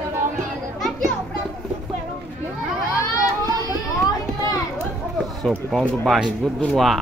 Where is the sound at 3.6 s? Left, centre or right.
Left.